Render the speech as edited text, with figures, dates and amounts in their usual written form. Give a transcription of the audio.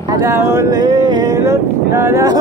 Ada oleh.